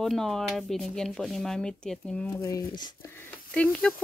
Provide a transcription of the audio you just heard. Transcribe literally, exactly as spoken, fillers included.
Honor. Binigyan po ni Mami T at ni Ma'am Grace. Thank you po.